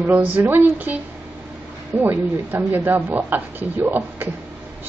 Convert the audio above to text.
Выбрала зелененький. Ой-ой-ой, там є добавки, ёлки.